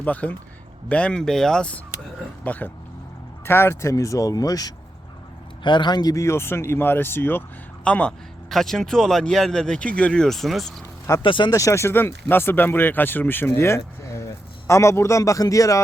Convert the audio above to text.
Bakın bembeyaz, bakın tertemiz olmuş. Herhangi bir yosun imaresi yok. Ama kaçıntı olan yerlerdeki görüyorsunuz. Hatta sen de şaşırdın nasıl ben burayı kaçırmışım diye. Evet. Ama buradan bakın diğer